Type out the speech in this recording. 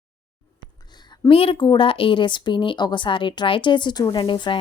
మీరు కూడా ఈ రెసిపీని ఒకసారి ట్రై చేసి చూడండి ఫ్రెండ్స్.